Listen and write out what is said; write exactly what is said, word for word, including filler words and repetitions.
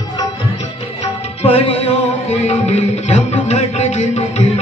परियों के ये जमघट जिनके।